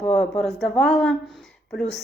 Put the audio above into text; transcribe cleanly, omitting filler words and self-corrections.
Пороздавала. Плюс.